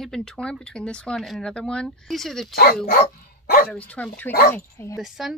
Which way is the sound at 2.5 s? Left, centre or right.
Left.